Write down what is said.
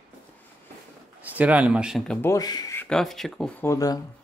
Стиральная машинка Bosch, шкафчик у входа.